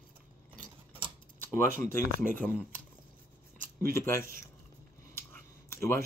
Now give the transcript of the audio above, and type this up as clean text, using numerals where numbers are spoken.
It was some things to make him read the place. It was.